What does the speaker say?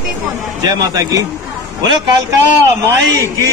जय माता की। बोलो कालका माई की।